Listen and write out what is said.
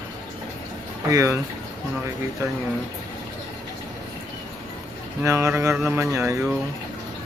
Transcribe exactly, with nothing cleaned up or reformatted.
Ayun, kung nakikita nyo. Ninangarngar naman niya yung.